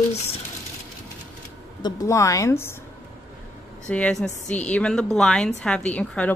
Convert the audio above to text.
The blinds. So you guys can see even the blinds have the